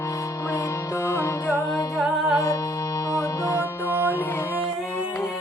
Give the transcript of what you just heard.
মৃত্যুঞ্জয় যার পদতলে।